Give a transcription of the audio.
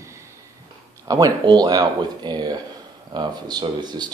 I went all out with air for the Soviets this